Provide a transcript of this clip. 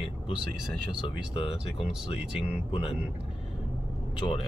不是 essential service 的那些公司已经不能做了。